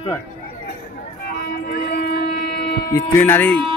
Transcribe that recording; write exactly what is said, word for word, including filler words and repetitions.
Etu nari.